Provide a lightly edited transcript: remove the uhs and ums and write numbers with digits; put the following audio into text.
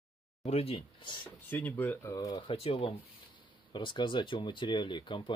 Добрый день. Сегодня бы хотел вам рассказать о материале компании.